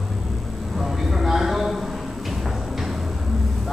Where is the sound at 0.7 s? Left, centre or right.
Centre.